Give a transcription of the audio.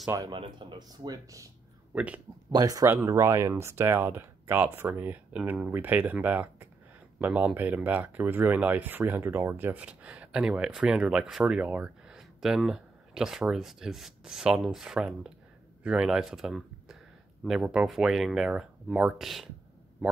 Side my Nintendo Switch, which my friend Ryan's dad got for me, and then we paid him back. My mom paid him back. It was really nice, $300 gift. Anyway, 300, like $30. Then, just for his son's friend. It was really nice of him. And they were both waiting there. March.